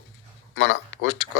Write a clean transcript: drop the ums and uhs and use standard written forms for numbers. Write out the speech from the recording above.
మన పోస్ట్.